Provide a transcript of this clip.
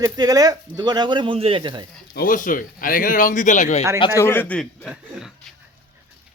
দেখতে গেলে দুর্গা ঠাকুরের মন্দিরে যেতে হয়। অবশ্যই, আর এখানে রং দিতে লাগবে আর এখানে আজকে হোলির দিন।